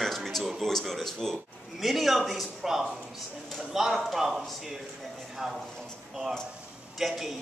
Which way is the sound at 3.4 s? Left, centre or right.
Centre.